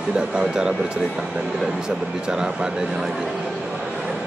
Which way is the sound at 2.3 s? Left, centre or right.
Centre.